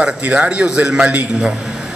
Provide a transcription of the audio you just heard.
Partidarios del maligno.